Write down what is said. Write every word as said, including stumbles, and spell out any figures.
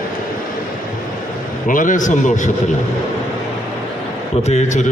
വളരെ സന്തോഷത്തിലാണ്. പ്രത്യേകിച്ചൊരു.